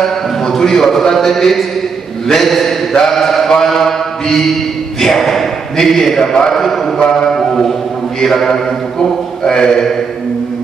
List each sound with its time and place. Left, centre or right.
0.0 s a man's voice: centre
2.2 s mantra: centre
5.0 s a man's voice: centre
6.5 s mantra: centre